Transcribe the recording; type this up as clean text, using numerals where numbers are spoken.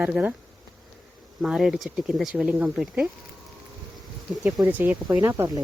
కదా, మారేడు చెట్టు కింద శివలింగం పెడితే నిత్య పూజ చేయకపోయినా పర్లేదు.